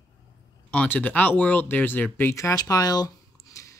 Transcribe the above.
Onto the Outworld, there's their big trash pile.